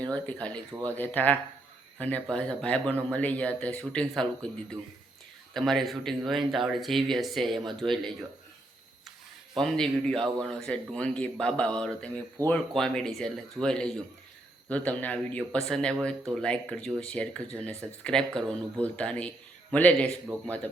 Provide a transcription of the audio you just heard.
નહોતી, ખાલી જોવા ગયા હતા અને પાછા ભાઈબંધો મળી ગયા તો શૂટિંગ ચાલુ કરી દીધું. તમારે શૂટિંગ જોઈને તો આપણે જેવીએસ છે, એમાં જોઈ લેજો. પમદી વિડીયો આવવાનો છે ઢોંગી બાબાવાળો, તમે ફૂલ કોમેડી છે એટલે જોઈ લેજો. જો તમને આ વિડીયો પસંદ આવ્યો હોય તો લાઈક કરજો, શેર કરજો અને સબસ્ક્રાઈબ કરવાનું ભૂલતા નહીં. મળે નેક્સ્ટ બ્લોગમાં. તો.